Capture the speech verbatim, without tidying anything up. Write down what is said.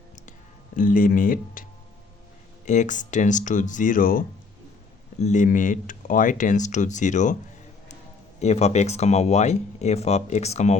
Limit x tends to zero, limit y tends to zero, f of x comma y, f of x comma.